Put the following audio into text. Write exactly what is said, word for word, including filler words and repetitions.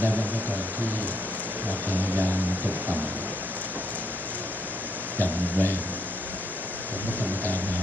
ได้ว่าเมื่อตอนที่ราคายางตกต่ำ อย่างรุนแรง ผมและกรรมการมหา